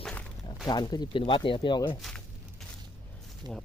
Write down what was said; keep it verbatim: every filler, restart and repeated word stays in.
อาการก็จะเป็นหวัดเนี่ยพี่น้องเอ้ย นี่ครับ